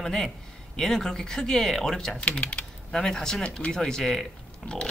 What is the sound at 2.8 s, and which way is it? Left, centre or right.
Speech, centre.